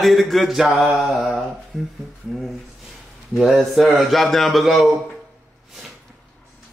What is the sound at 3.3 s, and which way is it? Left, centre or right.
Mantra, centre.